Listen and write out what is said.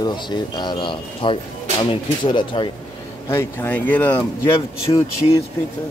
Little seat at Target. I mean, Pizza Hut at Target. Hey, can I get, do you have 2 cheese pizzas?